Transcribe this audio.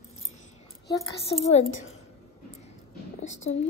Ia ca să văd. Asta nu.